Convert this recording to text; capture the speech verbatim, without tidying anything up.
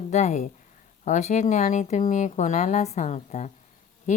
आहे. असे ज्ञानी तुम्ही कोणाला सांगता? ही.